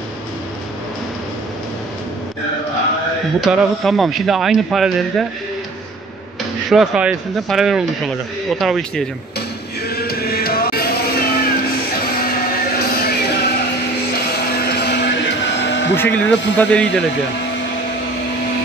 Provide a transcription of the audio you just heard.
Bu tarafı tamam. Şimdi aynı paralelde şurası sayesinde paralel olmuş olacak. O tarafı işleyeceğim. Bu şekilde de punta deliği deleceğim.